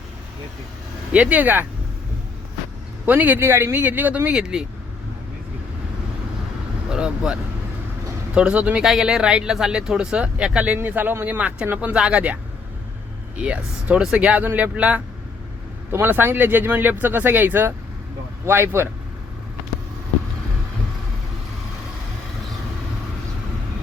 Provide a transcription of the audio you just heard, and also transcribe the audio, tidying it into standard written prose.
येते का? कोणी घेतली गाडी? मी घेतली का तुम्ही घेतली? बरोबर. थोडंसं तुम्ही काय केलंय, राईटला चालले, थोडंसं एका लेननी चालवा, म्हणजे मागच्यांना पण जागा द्या. येस, थोडंसं घ्या अजून लेफ्टला. तुम्हाला सांगितलं जजमेंट लेफ्टचं कसं घ्यायचं. वायपर.